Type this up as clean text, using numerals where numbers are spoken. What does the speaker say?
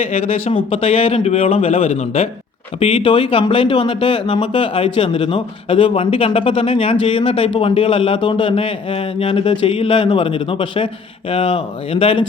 ഏകദേശം 35,000 രൂപയോളം വില വരുന്നുണ്ട്. അപ്പോൾ ഈ ടോയ് കംപ്ലൈൻറ്റ് വന്നിട്ട് നമുക്ക് അയച്ചു തന്നിരുന്നു. അത് വണ്ടി കണ്ടപ്പോൾ തന്നെ ഞാൻ ചെയ്യുന്ന ടൈപ്പ് വണ്ടികളല്ലാത്തതുകൊണ്ട് തന്നെ ഞാനിത് ചെയ്യില്ല എന്ന് പറഞ്ഞിരുന്നു. പക്ഷേ എന്തായാലും.